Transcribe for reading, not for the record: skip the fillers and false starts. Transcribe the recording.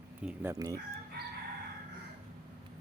นี่แบบนี้